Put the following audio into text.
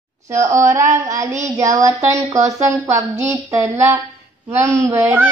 Seorang ahli jawatan kuasa PUBG telah memberi.